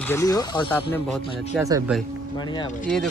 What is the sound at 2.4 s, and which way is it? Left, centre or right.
Speech, centre.